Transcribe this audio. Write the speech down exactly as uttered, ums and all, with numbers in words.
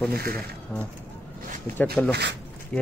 नीचे का, हाँ तो चेक कर लो। ये।